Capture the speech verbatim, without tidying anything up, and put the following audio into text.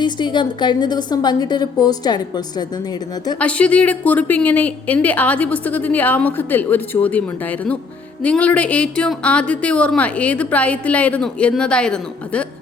ശ്രീകാന്ത് കഴിഞ്ഞ ദിവസം പങ്കിട്ടൊരു പോസ്റ്റാണ് ഇപ്പോൾ ശ്രദ്ധ നേടുന്നത്. അശ്വതിയുടെ കുറിപ്പിങ്ങനെ: എന്റെ ആദ്യ പുസ്തകത്തിന്റെ ആമുഖത്തിൽ ഒരു ചോദ്യമുണ്ടായിരുന്നു. നിങ്ങളുടെ ഏറ്റവും ആദ്യത്തെ ഓർമ്മ ഏത് പ്രായത്തിലായിരുന്നു എന്നതായിരുന്നു അത്.